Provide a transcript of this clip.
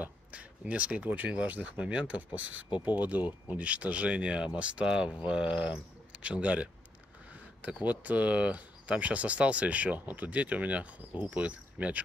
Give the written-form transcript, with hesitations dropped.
Несколько очень важных моментов по поводу уничтожения моста в Чонгаре. Так вот, там сейчас остался еще, вот тут дети у меня гупают, мяч.